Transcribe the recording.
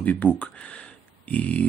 Bóg. I